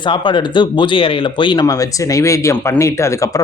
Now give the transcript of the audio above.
சாப்பாடு எடுத்து பூஜை அறையில் போய் நம்ம வச்சு நைவேத்தியம் பண்ணிட்டு அதுக்கப்புறம்.